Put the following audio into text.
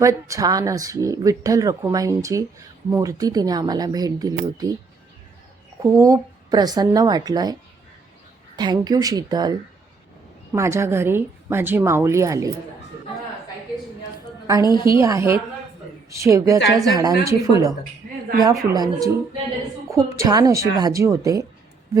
खूपच छान अशी विठ्ठल रखुमाईंची मूर्ती तिने आम्हाला भेट दिली होती. खूप प्रसन्न वाटलं आहे. Thank you Sheetal. माझ्या घरी माझी माऊली आली. आणि ही आहेत शेवग्याच्या झाडांची फुलं. या फुलांची खूप छान अशी भाजी होते.